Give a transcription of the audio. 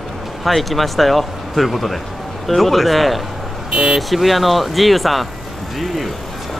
はい、来ましたよ。ということで、渋谷の GU さん。 GU。